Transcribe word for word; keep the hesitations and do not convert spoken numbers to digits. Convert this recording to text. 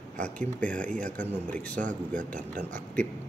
Hakim P H I akan memeriksa gugatan dan aktif.